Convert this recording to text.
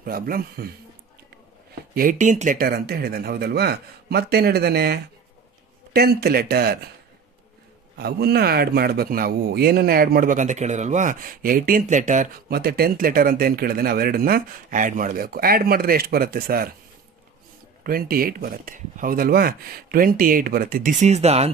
Problem 18th letter ಅಂತ ಹೇಳಿದಾನೆ, ಹೌದಲ್ವಾ? ಮತ್ತೇನು ಹೇಳಿದಾನೆ? 10th letter. ಅವನ್ನ ಆ್ಯಡ್ ಮಾಡ್ಬೇಕು ನಾವು. ಏನನ್ನ ಆ್ಯಡ್ ಮಾಡ್ಬೇಕಂತ ಕೇಳಿದ್ರಲ್ವಾ? 18th letter ಮತ್ತು 10th letter ಅಂತ ಏನು ಕೇಳಿದಾನೆ, ಅವೆರಡನ್ನ ಆ್ಯಡ್ ಮಾಡಬೇಕು. ಆ್ಯಡ್ ಮಾಡಿದ್ರೆ ಎಷ್ಟು ಬರುತ್ತೆ ಸರ್? 28 ಬರುತ್ತೆ, ಹೌದಲ್ವಾ? 28 ಬರುತ್ತೆ. This is the answer.